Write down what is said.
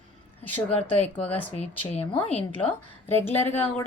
షుగర్తో ఎక్కువగా స్వీట్ చేయము ఇంట్లో. రెగ్యులర్గా కూడా.